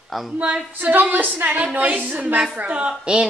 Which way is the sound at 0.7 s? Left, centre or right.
Right.